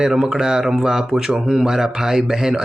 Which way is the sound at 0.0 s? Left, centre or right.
Centre.